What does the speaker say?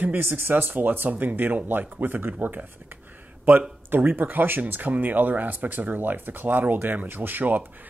Can be successful at something they don't like with a good work ethic. But the repercussions come in the other aspects of your life. The collateral damage will show up.